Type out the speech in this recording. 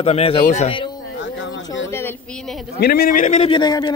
También se usa. Un show de delfines. Entonces... Mire, mire, mire, mire, vienen, vienen.